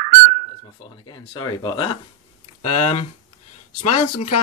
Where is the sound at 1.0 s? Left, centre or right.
Centre.